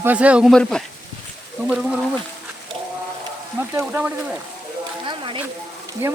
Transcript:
Bus ಹೋಗ್ಬರ್ಪ, ಹೋಗ್ಬರ್ ಹೋಗ್ಬರ್ ಹೋಗ್ಬರ್. ಮತ್ತೆ ಊಟ ಮಾಡಿದಿಲ್ಲ? ಮಾಡೇನಿ. ಏನು?